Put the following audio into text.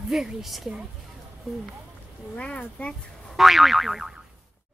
Very scary. Ooh. Wow, that's horrible.